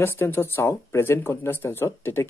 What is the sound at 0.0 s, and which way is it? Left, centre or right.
Speech, left.